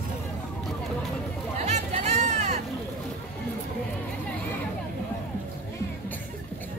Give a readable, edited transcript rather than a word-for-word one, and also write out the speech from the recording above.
Jalan, jalan.